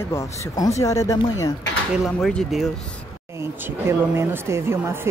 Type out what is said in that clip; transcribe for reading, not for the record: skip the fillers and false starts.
Negócio. 11 horas da manhã, pelo amor de Deus. Gente, pelo menos teve uma